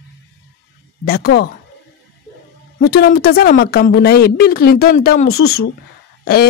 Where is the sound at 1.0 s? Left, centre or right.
Left.